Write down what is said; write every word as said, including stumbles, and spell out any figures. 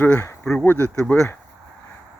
Вже приводять тебе.